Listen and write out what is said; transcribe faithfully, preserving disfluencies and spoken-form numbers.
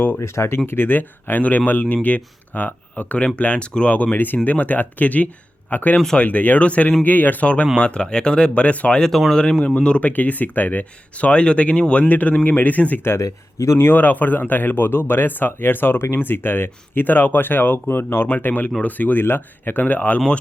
Starting kit ಇದೆ. ಐನೂರು M L ನಿಮಗೆ aquarium plants grow ಆಗೋ ಮೆಡಿಸಿನ್ ಇದೆ ಮತ್ತು ಹತ್ತು K G aquarium soil ಇದೆ. ಎರಡೂ ಸೇರಿ ನಿಮಗೆ ಎರಡು ಸಾವಿರ ರೂಪಾಯಿ ಮಾತ್ರ. ಯಾಕಂದರೆ ಬರೀ ಸಾಯಿಲ್ ತೊಗೊಂಡೋದ್ರೆ ನಿಮಗೆ ಮುನ್ನೂರು ರೂಪಾಯಿ ಕೆ ಜಿ ಸಿಗ್ತಾ ಇದೆ. ಸಾಯಿಲ್ ಜೊತೆಗೆ ನೀವು ಒಂದು ಲೀಟರ್ ನಿಮಗೆ ಮೆಡಿಸಿನ್ ಸಿಗ್ತಾ ಇದೆ. ಇದು new year offers ಅಂತ ಹೇಳ್ಬೋದು. ಬರೀ ಸ ಎರಡು ಸಾವಿರ ರೂಪಾಯಿಗೆ ನಿಮ್ಗೆ ಸಿಗ್ತಾ ಇದೆ. ಈ ಥರ ಅವಕಾಶ ಯಾವಾಗೂ ನಾರ್ಮಲ್ ಟೈಮಲ್ಲಿ ನೋಡೋಕೆ ಸಿಗೋದಿಲ್ಲ. ಯಾಕಂದರೆ ಆಲ್ಮೋಸ್ಟ್.